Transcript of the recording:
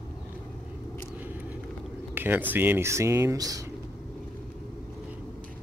Can't see any seams.